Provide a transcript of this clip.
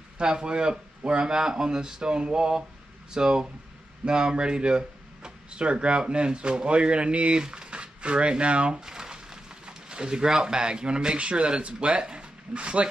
Halfway up where I'm at on this stone wall. So now I'm ready to start grouting in. So all you're gonna need for right now is a grout bag. You want to make sure that it's wet and slick.